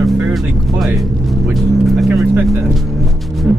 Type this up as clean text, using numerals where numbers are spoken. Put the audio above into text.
Are fairly quiet, which I can respect that.